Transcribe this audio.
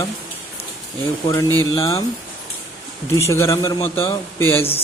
এরপরে নিলাম 200 গ্রামের মতো পেঁয়াজ।